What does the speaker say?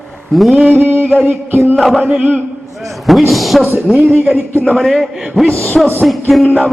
നീതീകരിക്കുന്നവനിൽ നീതീകരിക്കുന്നവനെ വിശ്വസിക്കുന്നവ.